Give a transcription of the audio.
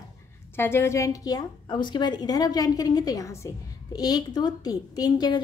चार जगह ज्वाइंट किया। अब उसके बाद इधर आप ज्वाइंट करेंगे तो यहाँ से तो 1 2 3, 3 जगह।